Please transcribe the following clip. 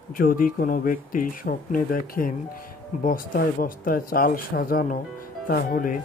যদি কোনো ব্যক্তি স্বপ্নে দেখেন বস্তায় বস্তায় চাল সাজানো, তাহলে।